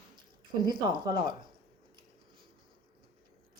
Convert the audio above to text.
คนที่สองตลอด